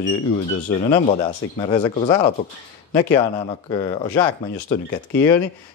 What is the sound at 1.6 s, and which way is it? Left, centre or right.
Speech, centre.